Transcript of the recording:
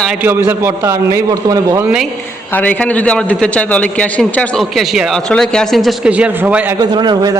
IT officer পদটা আর নেই, বর্তমানে বহাল নেই। আর এখানে যদি আমরা দেখতে চাই তাহলে cash in charge O cashier, আসলে cash in charge, cashier সবাই একই ধরনের হয়ে।